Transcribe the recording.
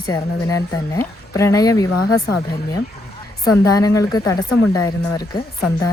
ചേർന്നതിനാൽ തന്നെ പ്രണയ വിവാഹ സാഫല്യം, സന്താനങ്ങൾക്ക് തടസ്സമുണ്ടായിരുന്നവർക്ക് സന്താന.